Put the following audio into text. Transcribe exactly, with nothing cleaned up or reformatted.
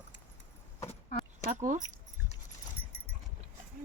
ಸಾಕು.